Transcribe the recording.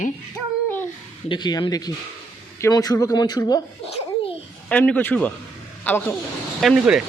দেখি, আমি দেখি কেমন ছুড়বো, কেমন ছুড়বো, এমনি করে ছুড়বো, আবার এমনি করে।